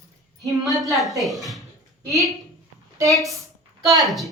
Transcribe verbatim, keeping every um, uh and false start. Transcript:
हिंमत लागते. It takes courage.